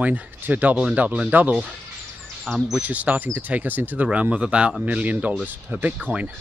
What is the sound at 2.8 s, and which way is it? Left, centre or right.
Speech, right.